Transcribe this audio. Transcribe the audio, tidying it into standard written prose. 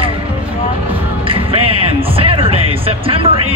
Fans, Saturday, September